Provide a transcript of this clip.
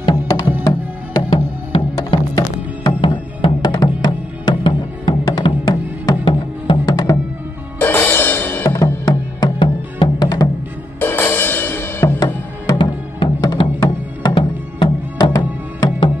(no speech)